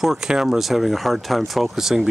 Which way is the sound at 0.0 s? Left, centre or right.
Centre.